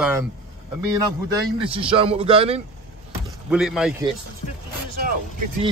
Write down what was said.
And me and Uncle Dean, this is showing what we're going in. Will it make it? This is 50 years old. 50 years.